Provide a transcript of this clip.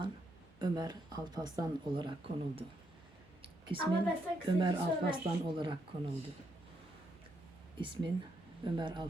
Ömer Alparslan olarak konuldu. İsmin Ama ben Ömer kısacası Ömer. Alparslan olarak konuldu. İsmin Ömer.